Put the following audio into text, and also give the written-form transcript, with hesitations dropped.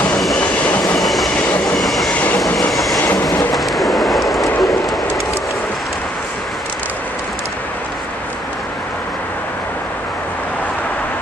(no speech)